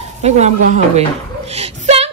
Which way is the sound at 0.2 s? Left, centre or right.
Right.